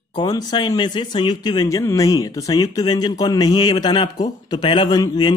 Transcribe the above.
कौन सा इनमें से संयुक्त व्यंजन नहीं है? तो संयुक्त व्यंजन कौन नहीं है ये बताना आपको। तो पहला व्यंजन।